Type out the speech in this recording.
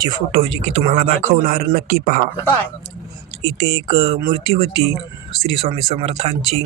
Photo जे की तुम्हाला दाखवणार, नक्की पहा. इथे एक मूर्ती होती श्री स्वामी समर्थांची.